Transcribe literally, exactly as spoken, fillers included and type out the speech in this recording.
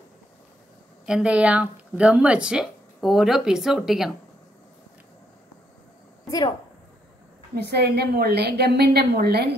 എന്ത് ചെയ്യാം? ഗം വെച്ച് ഓരോ പീസ് ഒട്ടിക്കണം. Zero. Miss അതിന്റെ മുകളിൽ, ഗമ്മിന്റെ മുകളിൽ.